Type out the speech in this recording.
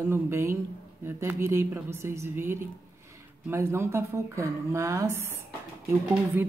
Bem, eu até virei pra vocês verem, mas não tá focando. Mas eu convido.